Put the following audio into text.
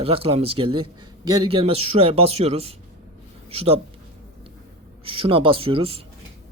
Reklamımız geldi. Gelir gelmez şuraya basıyoruz. Şurada şuna basıyoruz.